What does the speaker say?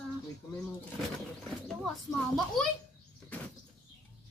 Uy, kamay mo. Lawas, mama. Uy!